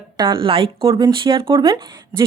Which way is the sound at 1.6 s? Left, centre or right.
Right.